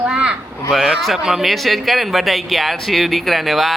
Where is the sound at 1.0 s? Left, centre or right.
Centre.